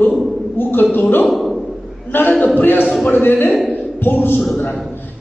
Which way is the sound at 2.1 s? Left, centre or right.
Left.